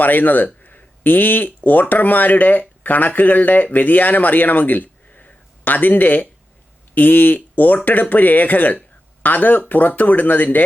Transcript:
പറയുന്നത് ഈ വോട്ടർമാരുടെ കണക്കുകളുടെ വ്യതിയാനം അറിയണമെങ്കിൽ അതിന്റെ ഈ വോട്ടെടുപ്പ് രേഖകൾ അത് പുറത്തുവിടുന്നതിന്റെ.